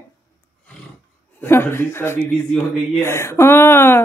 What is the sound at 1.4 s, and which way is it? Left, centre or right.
A woman's voice, left.